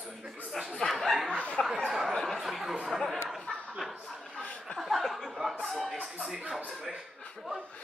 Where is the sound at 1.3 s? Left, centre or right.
Left.